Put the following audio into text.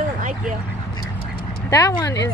Doesn't like you. That one is.